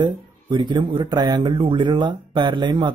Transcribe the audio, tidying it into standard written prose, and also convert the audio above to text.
ഒരിക്കലും ഒരു ട്രയാങ്കിളിന്റെ ഉള്ളിലുള്ള പാരലൽ ലൈൻ.